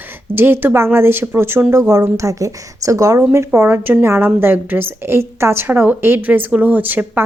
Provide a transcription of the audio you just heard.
যেহেতু বাংলাদেশে প্রচণ্ড গরম থাকে, সো গরমের পরার জন্য আরামদায়ক ড্রেস। তাছাড়াও এই ড্রেসগুলো হচ্ছে।